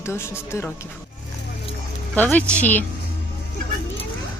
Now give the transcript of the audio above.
До 6 років. Павичі.